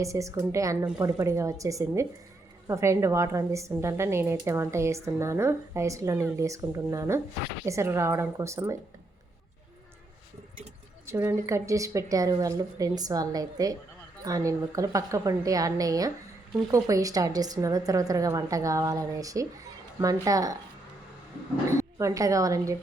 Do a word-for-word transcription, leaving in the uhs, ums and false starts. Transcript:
వేసేసుకుంటే అన్నం పొడి పొడిగా వచ్చేసింది. మా ఫ్రెండ్ వాటర్ అందిస్తుంటే నేనైతే వంట చేస్తున్నాను. రైస్లో నీళ్ళు వేసుకుంటున్నాను ఎసరు రావడం కోసం. చూడండి, కట్ చేసి పెట్టారు వాళ్ళు ఫ్రెండ్స్ వాళ్ళైతే ఆనియన్ ముక్కలు. పక్క పంటి అన్నయ్య ఇంకో పొయ్యి స్టార్ట్ చేస్తున్నారు, త్వర త్వరగా వంట కావాలనేసి, మంట వంట కావాలని చెప్పి.